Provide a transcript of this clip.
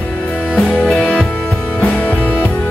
(no speech)